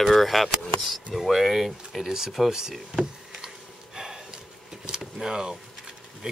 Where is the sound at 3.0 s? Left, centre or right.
Centre.